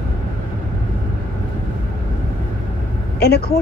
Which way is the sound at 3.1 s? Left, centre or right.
Left.